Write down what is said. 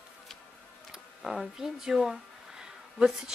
Видео. Вот сейчас.